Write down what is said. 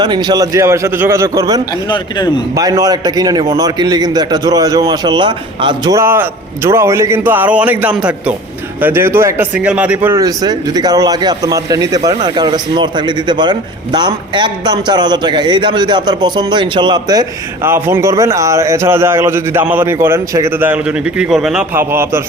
ইনশাল্লাহ জিয়া ভাইয়ের সাথে যোগাযোগ করবেন। আমি নর কিনে নেবো। ভাই নর একটা কিনে নেবো, নর কিনলে কিন্তু একটা জোড়া হয়ে যাবো মাশাল্লাহ। আর জোড়া জোড়া হইলে কিন্তু আরো অনেক দাম থাকতো। তাই যেহেতু একটা সিঙ্গেল মাদি পড়ে রয়েছে, যদি কারো লাগে আপনার মাদিটা নিতে পারেন, আর কারো কাছে নর থাকলে দিতে পারেন। দাম একদম 4000 টাকা। এই দামে যদি আপনার পছন্দ ইনশাল্লাহ আপনি ফোন করবেন। আর এছাড়া দেখা গেলো যদি দামাদামি করেন সেক্ষেত্রে দেখা গেলো যদি বিক্রি করবেন না, ফা ফা আপনার।